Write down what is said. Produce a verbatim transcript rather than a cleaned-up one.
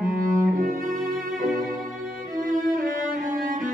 (no speech)